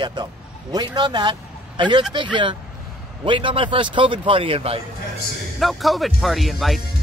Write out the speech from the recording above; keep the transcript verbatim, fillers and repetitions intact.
Yet though. Waiting on that. I hear it's big here. Waiting on my first COVID party invite. No COVID party invite.